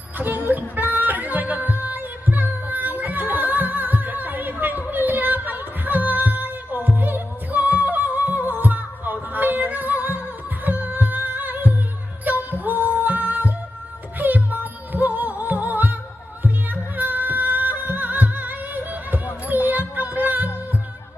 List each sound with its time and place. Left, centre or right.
0.2 s music: right
19.7 s a sound: right
20.2 s music: right